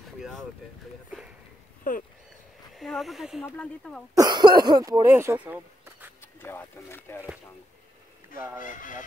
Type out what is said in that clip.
Cuidado, que ya está. Mejor porque si más blandito, vamos. Por eso. Llévate un entero, chango. Ya, a ver, ya.